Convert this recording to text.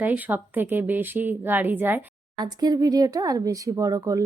সব থেকে বেশি গাড়ি যায়। আজকের ভিডিওটা আর বেশি বড় করলাম।